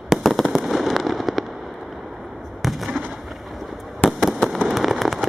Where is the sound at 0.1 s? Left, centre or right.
Centre.